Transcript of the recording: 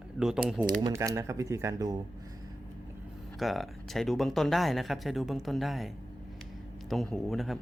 ดูตรงหูเหมือนกันนะครับ วิธีการดู ก็ใช้ดูเบื้องต้นได้นะครับ ใช้ดูเบื้องต้นได้ ตรงหูนะครับ